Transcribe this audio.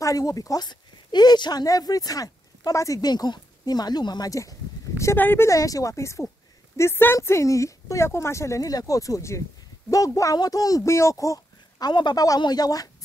Pariwo because each and every time tó bá ti gbé nǹkan ni màálù máa máa jẹ. Ṣé bẹ́ẹ̀ rí bílẹ̀ yẹn ṣe wà peaceful? The same thing yìí tó yẹ kó máa ṣẹlẹ̀ nílẹ̀ káàárọ̀ oòjíire. Gbogbo àwọn tó ń gbin oko, àwọn bàbá wa, àwọn ìyá wa.